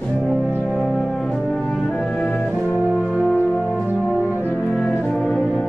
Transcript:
(no speech)